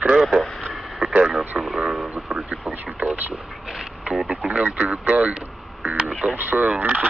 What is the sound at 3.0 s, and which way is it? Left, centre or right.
Speech, right.